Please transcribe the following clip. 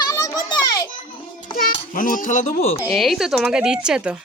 মানু, ওর থালা দেবো? এই তো তোমাকে দিচ্ছে তো।